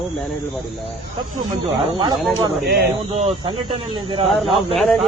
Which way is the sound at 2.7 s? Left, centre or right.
Right.